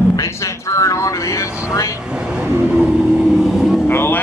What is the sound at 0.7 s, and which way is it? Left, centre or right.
Vehicle, left.